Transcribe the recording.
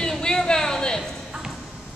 The wheelbarrow lift.